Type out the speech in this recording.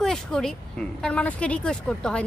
Request করি, কারণ মানুষকে রিকোয়েস্ট করতে হয়।